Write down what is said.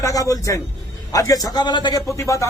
টাকা বলছেন। আজকে সকালবেলা থেকে প্রতিবাদ।